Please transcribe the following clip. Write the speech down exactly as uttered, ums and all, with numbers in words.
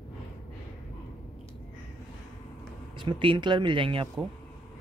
इसमें तीन कलर मिल जाएंगे आपको।